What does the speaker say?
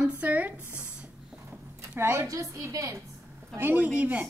Concerts, right? Or just events. Any event.